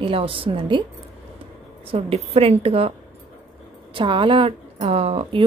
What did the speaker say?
ఇలా వస్తుందండి. సో డిఫరెంట్గా చాలా.